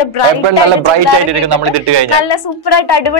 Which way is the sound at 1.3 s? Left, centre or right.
Right.